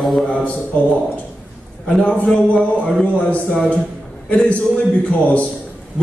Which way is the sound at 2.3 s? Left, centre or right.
Centre.